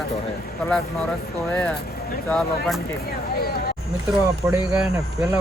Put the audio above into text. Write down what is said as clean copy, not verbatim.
કલાકનો રસ્તો હે. ચાલો કન્ટિન્યુ. મિત્રો, આ પડી ગયા ને પેલા.